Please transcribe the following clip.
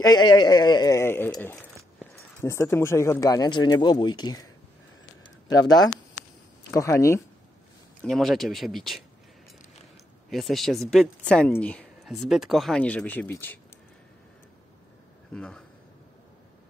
Ej, ej, ej, ej, ej, ej, ej, ej. Niestety muszę ich odganiać, żeby nie było bójki. Prawda? Kochani, nie możecie się bić. Jesteście zbyt cenni, zbyt kochani, żeby się bić. No.